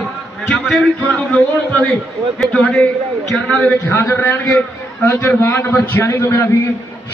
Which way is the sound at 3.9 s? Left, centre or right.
Left.